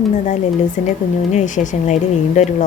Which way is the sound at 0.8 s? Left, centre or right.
Left.